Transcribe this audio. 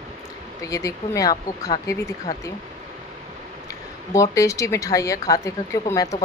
तो ये देखो, मैं आपको खा के भी दिखाती हूँ। बहुत टेस्टी मिठाई है खाते का, क्योंकि मैं तो।